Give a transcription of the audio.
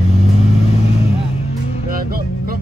Yeah, go, come.